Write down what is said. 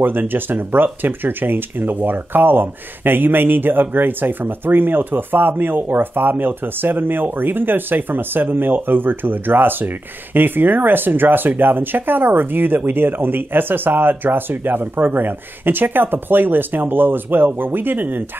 Than just an abrupt temperature change in the water column. Now you may need to upgrade, say, from a 3 mil to a 5 mil, or a 5 mil to a 7 mil, or even go, say, from a 7 mil over to a drysuit. And if you're interested in drysuit diving, check out our review that we did on the SSI drysuit diving program, and check out the playlist down below as well, where we did an entire